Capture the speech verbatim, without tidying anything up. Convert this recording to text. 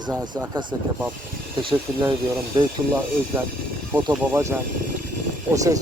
Eczanesi, Akasya Kebap. Teşekkürler ediyorum. Beytullah Özden, Foto Babacan, O Ses.